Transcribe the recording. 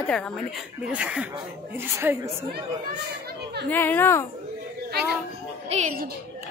साथीहरूलाई मैले भेटिसकेको छु। यहाँ हेर्न। ए।